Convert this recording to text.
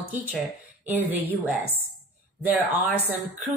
Teacher in the U.S. There are some